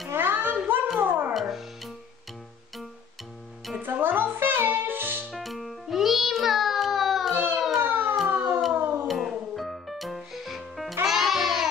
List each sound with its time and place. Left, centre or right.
0.1 s a sound: right
1.3 s music: centre
3.8 s music: right
5.3 s music: centre
7.8 s siren: right
8.7 s music: right
9.0 s music: centre